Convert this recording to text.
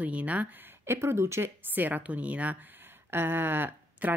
E produce serotonina. Tra